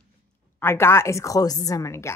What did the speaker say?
I got as close as I'm going to get.